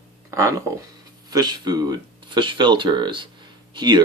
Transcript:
I don't know, fish food, fish filters, heater.